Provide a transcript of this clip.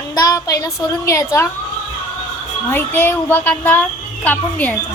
कांदा पहिला सोलून घ्यायचा, मग इथे उभा कांदा कापून घ्यायचा.